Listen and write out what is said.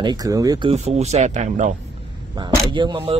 នេះគ្រឿងវាគឺ full set តែម្ដង។ បាទ ហើយយើងមកមើល។